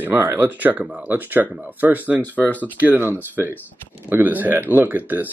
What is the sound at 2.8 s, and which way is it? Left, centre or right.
Speech, right.